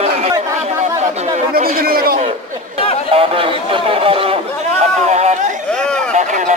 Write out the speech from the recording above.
আমাদের।